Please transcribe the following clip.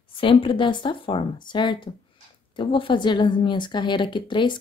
Sempre desta forma, certo? Então, eu vou fazer nas minhas carreiras aqui 3